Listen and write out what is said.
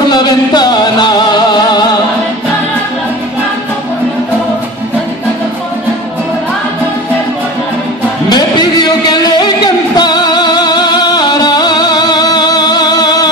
La ventana. Me pidió que le cantara.